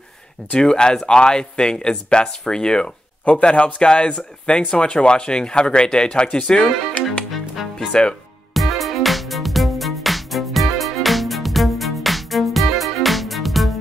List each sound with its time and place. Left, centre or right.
0.5 s speech: left
3.3 s a man's voice: left
7.9 s a man's voice: left
8.5 s music: centre